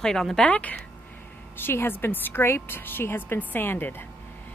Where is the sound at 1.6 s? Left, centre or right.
Left.